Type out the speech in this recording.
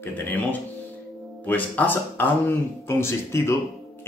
Que tenemos, pues han consistido